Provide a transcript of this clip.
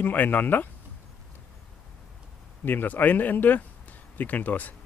Nebeneinander, nehmen das eine Ende, wickeln das.